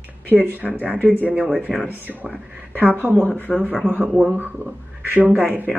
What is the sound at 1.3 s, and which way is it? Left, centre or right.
Speech, right.